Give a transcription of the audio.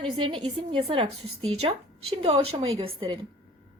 Üzerine izin yazarak süsleyeceğim. Şimdi o aşamayı gösterelim.